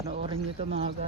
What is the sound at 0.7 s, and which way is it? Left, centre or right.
Speech, centre.